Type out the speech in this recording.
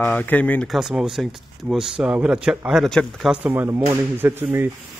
Came in, the customer was saying, I had a chat with the customer in the morning. He said to me,